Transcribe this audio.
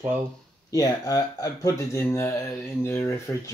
Well, Yeah, I put it in the refrigerator.